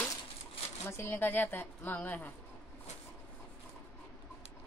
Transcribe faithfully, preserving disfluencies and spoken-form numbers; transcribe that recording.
मछली का जाता मांगे हैं।